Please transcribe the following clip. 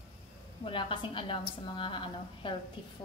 Wala kasing alam sa mga healthy food.